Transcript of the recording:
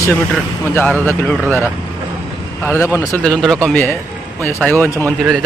100 metre म्हणजे अर्धा kilometre जरा, अर्धा पण नसेल, त्यातून थोडं कमी आहे. म्हणजे साईबाबांचं मंदिर आहे.